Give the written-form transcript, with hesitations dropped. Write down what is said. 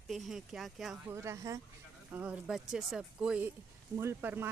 हैं क्या क्या हो रहा है और बच्चे सब कोई मूल।